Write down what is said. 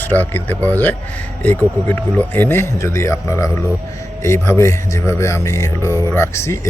খুচরা কিনতে পাওয়া যায়। এই কোকোপিটগুলো এনে যদি আপনারা হলো এইভাবে যেভাবে আমি হলো রাখছি।